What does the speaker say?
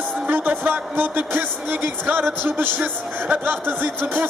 Blut auf Laken und dem Kissen, ihr ging's geradezu beschissen. Er brachte sie zum Bus.